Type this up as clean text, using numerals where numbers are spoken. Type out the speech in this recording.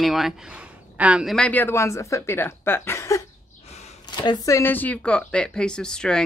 Anyway, there may be other ones that fit better, but as soon as you've got that piece of string